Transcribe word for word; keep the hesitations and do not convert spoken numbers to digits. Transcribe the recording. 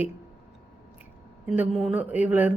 இந்த மூணு இவ்வளோ.